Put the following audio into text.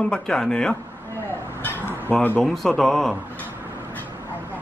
원밖에 안 해요? 네. 와, 너무 싸다.